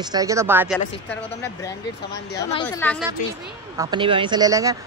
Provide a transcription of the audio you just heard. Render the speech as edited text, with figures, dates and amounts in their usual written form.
Sister की तो बात है, सिस्टर को तुमने ब्रांडेड सामान दिया ना, तो वहीं से लाएंगे अपनी भी। अपनी भी वहीं से ले लेंगे।